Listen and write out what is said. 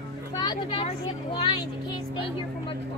Cloud's about to get blind. It can't stay here for much longer.